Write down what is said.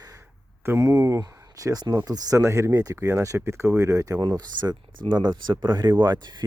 Тому, чесно, тут все на герметику, я почав підковирювати, а воно все, треба все прогрівати.